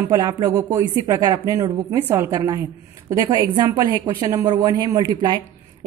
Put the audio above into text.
आप लोगों को इसी प्रकार अपने नोटबुक में सॉल्व करना है। तो देखो एग्जाम्पल है, क्वेश्चन नंबर 1 है मल्टीप्लाई।